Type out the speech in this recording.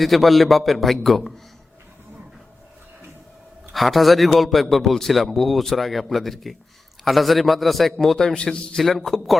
দিতে পারলে বাপের ভাগ্য। হাটহাজারীর গল্প একবার বলছিলাম বহু বছর আগে আপনাদেরকে। হাটহাজারী মাদ্রাসা এক মোহতামিম ছিলেন, খুব কড়া।